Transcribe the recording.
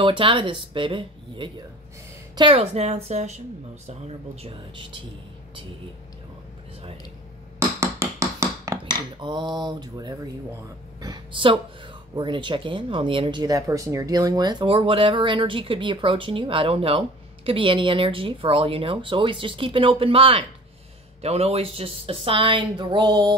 What time it is, baby? Yeah, yeah. Tarot's now in session. Most Honorable Judge T.T. presiding. You can all do whatever you want. So, we're going to check in on the energy of that person you're dealing with, or whatever energy could be approaching you. I don't know. Could be any energy for all you know. So always just keep an open mind. Don't always just assign the role.